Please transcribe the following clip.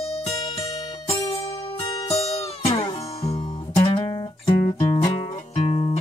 (no speech)